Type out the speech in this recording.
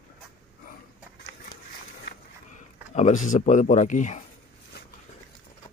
A ver si se puede por aquí.